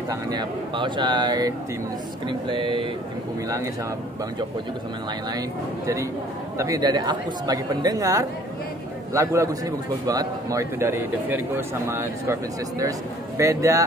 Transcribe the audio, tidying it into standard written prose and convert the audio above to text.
Tangannya Pak Ocai, tim screenplay, tim Bumi Langit sama Bang Joko juga sama yang lain-lain. Jadi, tapi dari aku sebagai pendengar, lagu-lagu sini bagus-bagus banget. Mau itu dari The Virgo sama The Scorpion Sisters, beda.